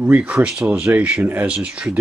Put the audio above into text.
Recrystallization as is